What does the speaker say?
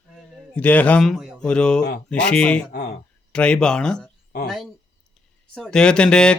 ഇദ്ദേഹം ഒരു നിഷി ട്രൈബാണ്. ഇദ്ദേഹത്തിന്റെ